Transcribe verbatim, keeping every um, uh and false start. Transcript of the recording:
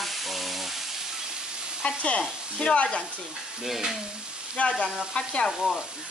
어. 파채 싫어하지 않지? 네. 싫어하지 않으면 파채하고.